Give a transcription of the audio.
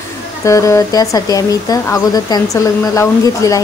तर त्यासाठी आम्ही इथं अगोदर त्यांचं लग्न लावून घेतलेलं आहे.